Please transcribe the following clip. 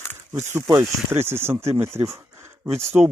Відступаючи 30 см від стовбура.